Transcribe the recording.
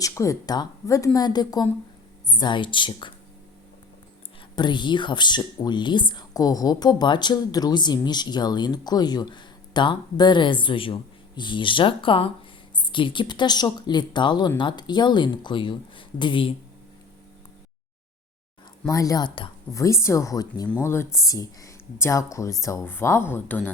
Та ведмедиком? Зайчик. Приїхавши у ліс, кого побачили друзі між ялинкою та березою? Їжака. Скільки пташок літало над ялинкою? Дві. Малята, ви сьогодні молодці. Дякую за увагу. До